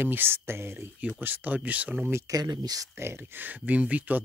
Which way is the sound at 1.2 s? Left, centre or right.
Right.